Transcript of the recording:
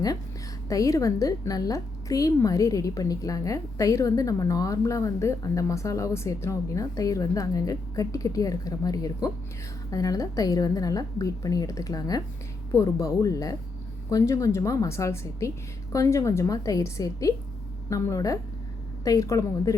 தயிர் வந்து நல்லா க்ரீம் மாதிரி ரெடி பண்ணிக்கலாங்க. தயிர் வந்து நம்ம நார்மலாக வந்து அந்த மசாலாவை சேர்த்துனோம் அப்படின்னா தயிர் வந்து அங்கங்கே கட்டி கட்டியாக இருக்கிற மாதிரி இருக்கும். அதனால தான் தயிர் வந்து நல்லா பீட் பண்ணி எடுத்துக்கலாங்க. இப்போ ஒரு பவுலில் கொஞ்சம் கொஞ்சமாக மசாலா சேர்த்தி கொஞ்சம் கொஞ்சமாக தயிர் சேர்த்தி நம்மளோட தயிர் குழம்பு வந்து.